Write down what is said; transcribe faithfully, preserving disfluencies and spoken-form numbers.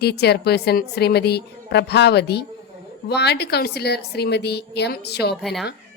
Chairperson Shrimati Prabhavati, ward councillor Shrimati M Shobhana.